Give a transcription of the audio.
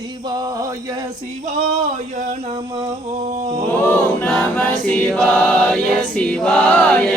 சிவாய சிவாய நம ஓம். ஓம் நம சிவாய சிவாய.